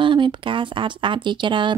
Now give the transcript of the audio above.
មានផ្កាស្អាតស្អាតជាច្រើន។